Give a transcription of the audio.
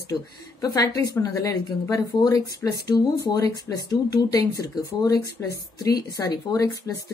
2. இப்போ ஃபேக்டரைஸ் பண்ணதெல்லாம் எழுதிக்கோங்க. பாரு, 4x plus 2வும் 4x plus 2 2 times இருக்கு. 4x plus 3, sorry, 4x plus.